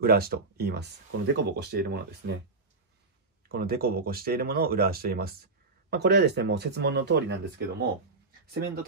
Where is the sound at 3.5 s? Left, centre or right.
Right.